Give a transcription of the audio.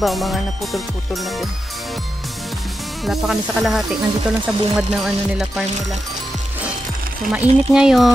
Ba, mga naputol-putol na din. Wala pa kami sa kalahati. Nandito lang sa bungad ng ano nila, farm nila. So, mainit ngayon.